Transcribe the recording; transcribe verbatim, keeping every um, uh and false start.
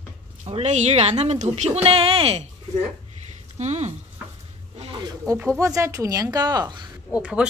원래 일 안 하면 더 피곤해. 그래? 응. 我婆婆在煮年糕。我婆婆。